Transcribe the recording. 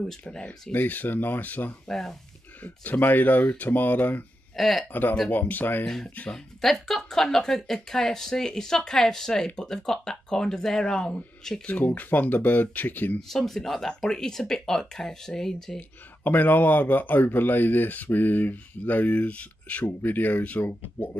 Always pronounce it. Nisa, Nicer. Well, it's tomato, tomato. I don't know what I'm saying. So. They've got kind of like a KFC. It's not KFC, but they've got that kind of their own chicken. It's called Thunderbird Chicken. Something like that. But it's a bit like KFC, isn't it? I mean, I'll either overlay this with those short videos of what